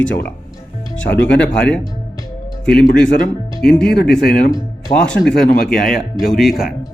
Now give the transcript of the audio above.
ചൗള. ഷാരൂഖ് ഖാന്റെ ഭാര്യ film പ്രൊഡ്യൂസറും interior ഡിസൈനറും fashion ഡിസൈനറുമൊക്കെയായ Gauri Khan.